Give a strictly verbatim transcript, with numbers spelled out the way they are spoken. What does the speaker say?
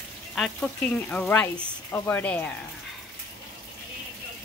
Are cooking rice over there.